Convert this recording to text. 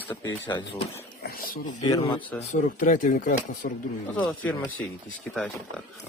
150 груз. 42, Фірма це. 43, він якраз на 42. Ну, то фірми всі якісь китайські, так що.